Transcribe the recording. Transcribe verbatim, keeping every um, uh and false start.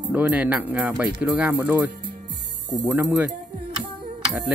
Đôi này nặng bảy ki lô gam một đôi, củ bốn năm mươi. Đặt lên.